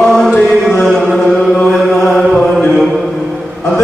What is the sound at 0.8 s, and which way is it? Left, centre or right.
Music, centre.